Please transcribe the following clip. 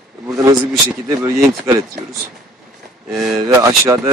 Buradan hızlı bir şekilde bölgeye intikal ettiriyoruz. Ve aşağıda.